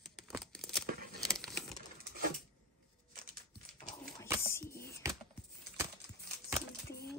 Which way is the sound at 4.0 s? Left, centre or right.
Centre.